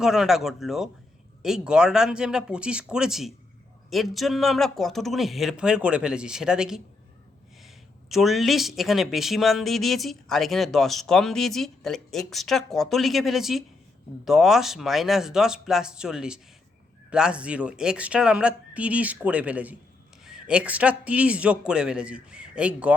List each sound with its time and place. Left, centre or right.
0.0 s speech: centre
8.1 s speech: centre